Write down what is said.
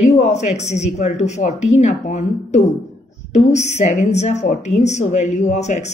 Value of x is equal to 14 upon 2. 2 sevens are 14, so value of x